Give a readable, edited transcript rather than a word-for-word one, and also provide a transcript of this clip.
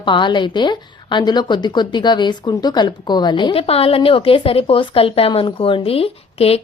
పాలైతే అందులో కొద్ది కొద్దిగా వేసుకుంటూ కలుపుకోవాలి. అయితే పాలన్నీ ఒకేసారి పోసి కలిపామనుకోండి, కేక్.